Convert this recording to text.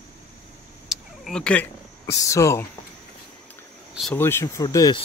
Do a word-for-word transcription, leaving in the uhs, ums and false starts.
Okay, so solution for this.